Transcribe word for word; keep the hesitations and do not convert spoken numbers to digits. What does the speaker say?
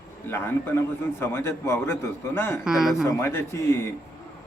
लहानपणापासून समाजात वावरत असतो ना, त्याला समाजाची.